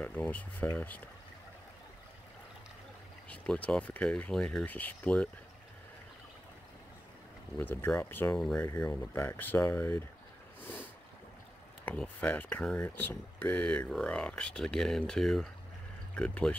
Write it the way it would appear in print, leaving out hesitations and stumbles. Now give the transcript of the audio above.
Not going so fast. Splits off occasionally. Here's a split with a drop zone right here on the back side. A little fast current, some big rocks to get into. Good place.